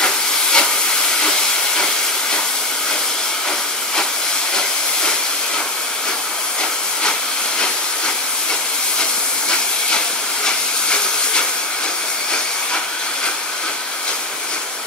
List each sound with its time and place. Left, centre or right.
0.0 s steam: centre
10.4 s steam: centre